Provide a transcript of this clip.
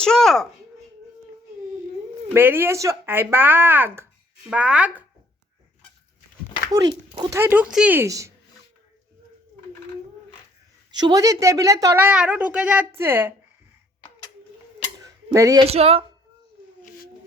এসো, বেরিয়ে এসো। এই বাঘ, বাঘ, উরি কোথায় ঢুকছিস? শুভজিৎ টেবিলের তলায় আরো ঢুকে যাচ্ছে। বেরিয়ে এসো।